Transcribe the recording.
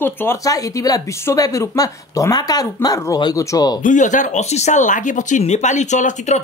चर्चा यति बेला विश्वव्यापी रूपमा धमाका रूपमा रहेको छ। 2080 साल लागेपछि नेपाली चलचित्र।